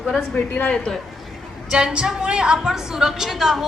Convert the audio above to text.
लवकरच भेटीला येतोय, ज्यांच्यामुळे आपण सुरक्षित आहोत.